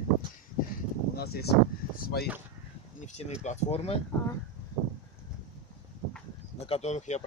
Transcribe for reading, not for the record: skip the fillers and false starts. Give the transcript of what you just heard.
У нас есть свои нефтяные платформы, на которых я.